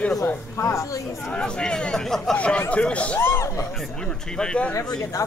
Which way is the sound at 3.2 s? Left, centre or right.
Left.